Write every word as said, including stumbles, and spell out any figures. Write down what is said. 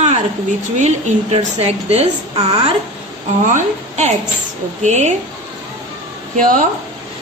Arc which will intersect this arc on X. Okay, here.